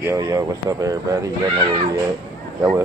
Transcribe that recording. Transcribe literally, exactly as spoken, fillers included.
Yo, yo, what's up, everybody? Y'all know where we at. That was.